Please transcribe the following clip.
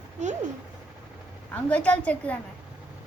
ம். அங்கே வச்சாலும் செக்கு தானே.